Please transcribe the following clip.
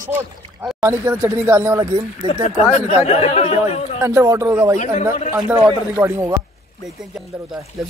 पानी के अंदर चड्डी निकालने वाला गेम, देखते हैं कौन सा निकालता है। ठीक है भाई, अंडर वाटर होगा भाई, under water recording होगा, देखते हैं क्या अंदर होता है।